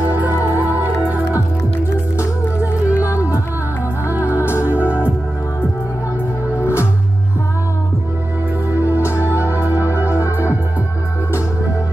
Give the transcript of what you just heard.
I'm just losing my mind.